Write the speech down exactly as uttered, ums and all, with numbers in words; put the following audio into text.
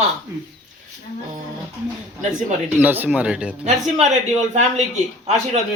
నరసింహారెడ్డి. నరసింహారెడ్డి. నరసింహారెడ్డి వాళ్ళ ఫ్యామిలీకి ఆశీర్వాదం.